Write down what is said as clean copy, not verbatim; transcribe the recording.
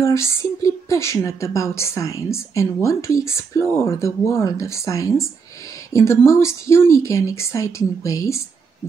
You are simply passionate about science and want to explore the world of science in the most unique and exciting ways,